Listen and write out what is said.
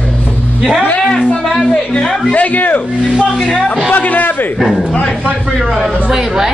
You happy? Yes, I'm happy. You happy? Thank you. You fucking happy? I'm fucking happy. All right, fight for your right. Wait, what?